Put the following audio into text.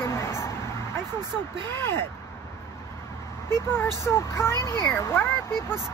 Goodness, I feel so bad. People are so kind here. Why are people